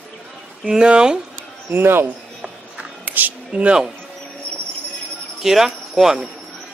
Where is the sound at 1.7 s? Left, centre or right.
Right.